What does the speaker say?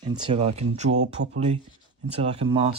Until I can draw properly, until I can master.